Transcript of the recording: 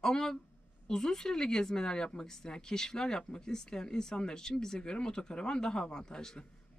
Ama uzun süreli gezmeler yapmak isteyen, keşifler yapmak isteyen insanlar için bize göre motokaravan daha avantajlı.